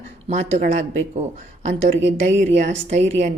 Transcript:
ಮಾತುಗಳಾಗಬೇಕು. ಅಂಥವ್ರಿಗೆ ಧೈರ್ಯ, ಸ್ಥೈರ್ಯ.